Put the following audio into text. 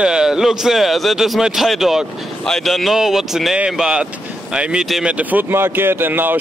Look there, that is my Thai dog. I don't know what's the name, but I meet him at the food market and now.